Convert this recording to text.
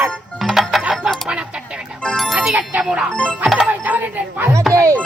சப்ப பணம் கட்ட வேண்டும். அதிகட்ட மூடா மற்றவை தவறின்றேன்.